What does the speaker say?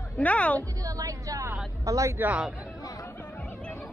No. We can do a light jog. A light jog.